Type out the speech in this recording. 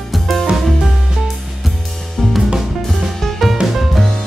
(no speech)